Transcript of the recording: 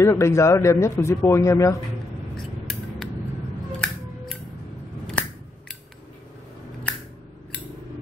Được đánh giá là đẹp nhất của Zippo anh em nhé.